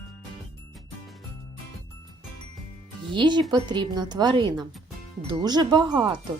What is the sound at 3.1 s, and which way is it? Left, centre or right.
Speech, centre.